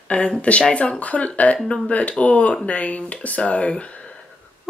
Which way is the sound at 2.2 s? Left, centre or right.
Left.